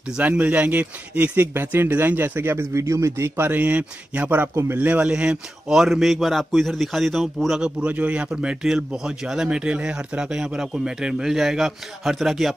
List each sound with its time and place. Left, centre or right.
0.2 s a man's voice: centre
7.6 s a man's voice: centre